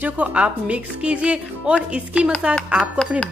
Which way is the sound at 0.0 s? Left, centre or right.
Right.